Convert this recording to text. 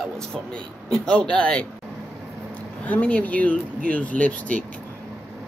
That was for me. Okay. How many of you use lipstick?